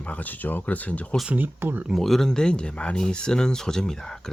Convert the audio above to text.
막아주죠. 그래서 이제 호수 니뿔 뭐 이런 데 이제 많이 쓰는 소재입니다.